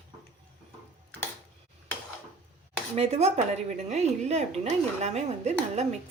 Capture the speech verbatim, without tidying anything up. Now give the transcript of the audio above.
மெதுவாக கிளறி விடுங்க. இல்லை அப்படின்னா எல்லாமே வந்து நல்லா மிக்ஸ்.